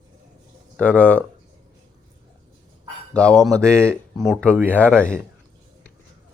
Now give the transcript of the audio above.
तर गावामध्ये मोठं विहार आहे.